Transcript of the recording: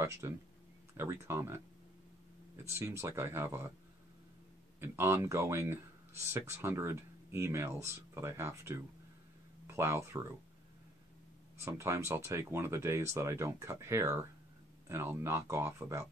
Question, every comment. It seems like I have an ongoing 600 emails that I have to plow through. Sometimes I'll take one of the days that I don't cut hair and I'll knock off about